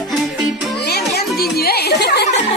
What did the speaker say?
Lem, lem di ni.